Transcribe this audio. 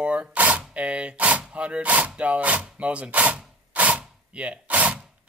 For a $100 Mosin. Yeah.